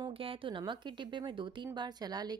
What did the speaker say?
हो गया है तो नमक के डिब्बे में 2-3 बार चला ले।